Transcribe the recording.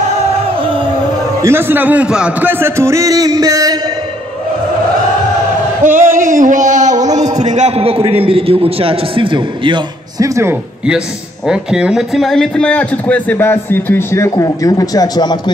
Ino sinabumva, twese turirimbe. Oiwa, uno munsi turi ngaha kubwo kuririmbira igihugu cyacu, sivyo? Yeah. Sivyo? Yes. Okay, imitima yacu twese basi tuyishyire ku gihugu cyacu amatwi.